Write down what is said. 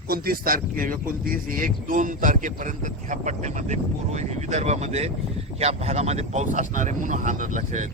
29 तारखे, 29, 1, 2 तारखेपर्यंत ह्या पट्ट्यामध्ये पूर्व विदर्भामध्ये ह्या भागामध्ये पाऊस असणार आहे म्हणून हा अंदाज लक्षात.